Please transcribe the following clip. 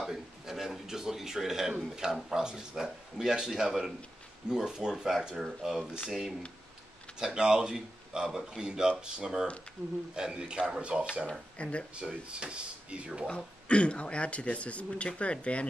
And then you're just looking straight ahead, and the camera processes that. And we actually have a newer form factor of the same technology, but cleaned up, slimmer, and the camera's off center. And so it's just easier walk. I'll add to this, this particular advantage.